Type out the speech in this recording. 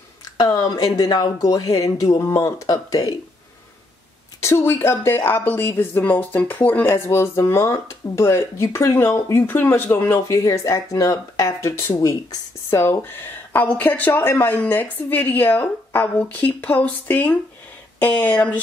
And then I'll go ahead and do a month update. 2-week update, I believe, is the most important, as well as the month, but you pretty much gonna know if your hair is acting up after 2 weeks. So I will catch y'all in my next video. I will keep posting, and I'm just